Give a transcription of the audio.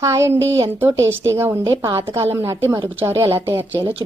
Hi అండి, ఎంతో టేస్టీగా ఉండే పాతకాలం నాటి మరుగుచారు ఎలా తయారు చేయాలో.